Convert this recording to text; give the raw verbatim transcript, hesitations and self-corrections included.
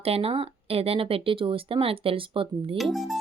అయినా ఏదైనా పెట్టి చూస్తే మనకు తెలిసిపోతుంది.